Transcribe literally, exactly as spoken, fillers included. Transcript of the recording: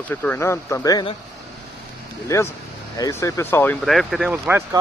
Retornando também, né? Beleza? É isso aí, pessoal. Em breve teremos mais carros.